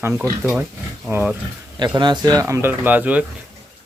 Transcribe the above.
স্নান করতে হয়। আর এখানে আছে আমরা লাজওয়েক।